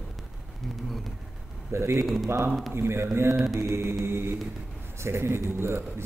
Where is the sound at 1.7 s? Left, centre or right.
Right.